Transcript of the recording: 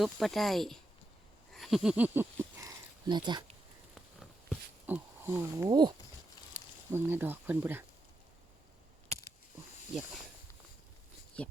ลบบ่ได้ นะจ๊ะ โอ้โห เบิ่งนะดอกเพิ่นพุ้นน่ะ โอ้ เหยียบ เหยียบ